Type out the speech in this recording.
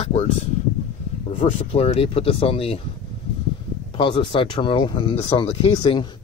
Backwards, reverse the polarity, put this on the positive side terminal and this on the casing.